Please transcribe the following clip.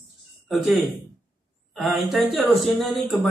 Okey. Intan-intan Rose Channel ni.